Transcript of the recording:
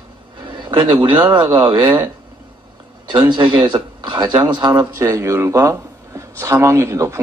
그런데 우리나라가 왜 전 세계에서 가장 산업재해율과 사망률이 높은